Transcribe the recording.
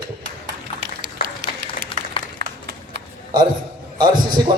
RCC.